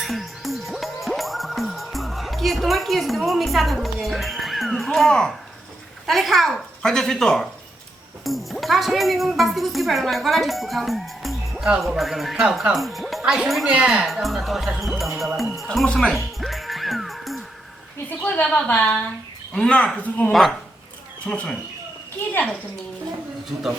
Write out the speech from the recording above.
কি তোমার কি হয়েছে? তুমি মিক্সা থাকবো। তাহলে খাও। খাইতেছি তো। খাওয়ার সময় আমি বাস্তি বুঝতে পারো না, গলা ঠিক খাও। খাও বাবা জামাই, খাও খাও। আইসুই নে, দাও না তোমার শাশুড়ি মোটা মোটা বাবা। সমস্যা নাই। কিছু কইবা বাবা? না, কিছু কমু না, সমস্যা নাই। কি দেখো তুমি? জুতা।